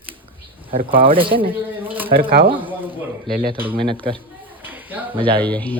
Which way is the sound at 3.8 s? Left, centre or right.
Centre.